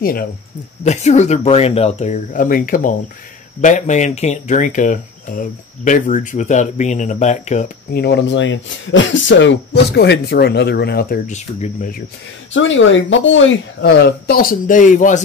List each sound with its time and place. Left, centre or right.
0.0 s speech: left
12.5 s speech: left